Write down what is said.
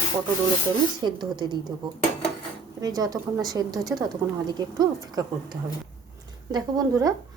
পটলগুলোকে আমি সেদ্ধ হতে দিয়ে দেবো। এবার যতক্ষণ না সেদ্ধ হচ্ছে ততক্ষণ আমাদেরকে একটু অপেক্ষা করতে হবে। দেখো বন্ধুরা,